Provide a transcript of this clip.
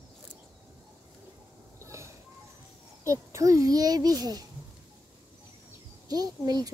एक तो ये भी है, ये मिल।